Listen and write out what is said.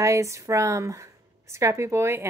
Guys from Scrappy Boy.